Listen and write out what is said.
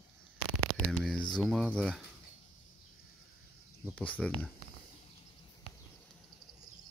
Еми, зума да до последно.